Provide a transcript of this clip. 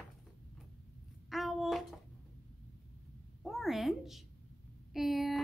Owl, orange, and